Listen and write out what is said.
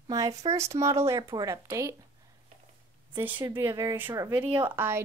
My first model airport update. This should be a very short video. I